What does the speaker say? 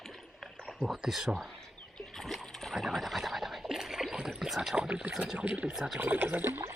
Ух ти що. Давай, давай, давай, давай, давай. Ходи в підсачок, ходи в підсачок, ходи в підсачок, ходи в підсачок.